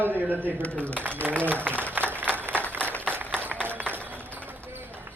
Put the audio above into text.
இடத்தை பெற்றுள்ளது இந்த உலகத்தில்.